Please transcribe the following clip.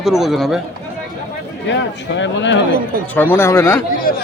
কতটুকু ওজন হবে? 6 মনে হবে। 6 মনে হবে না?